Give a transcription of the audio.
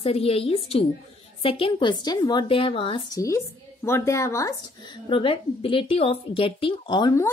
Here is 2. Second question, what they have asked is, probability of getting almost